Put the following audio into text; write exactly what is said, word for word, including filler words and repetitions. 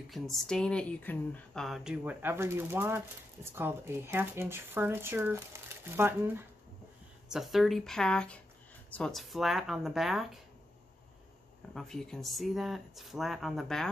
You can stain it, you can uh, do whatever you want. It's called a half inch furniture button. It's a thirty pack, so it's flat on the back. I don't know if you can see that. It's flat on the back.